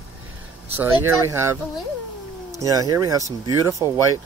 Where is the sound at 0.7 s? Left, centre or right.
Centre.